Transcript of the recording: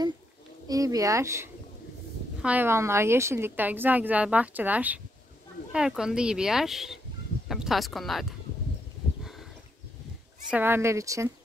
İyi bir yer. Hayvanlar, yeşillikler, güzel güzel bahçeler. Her konuda iyi bir yer. Ya bu tarz konularda. Severler için.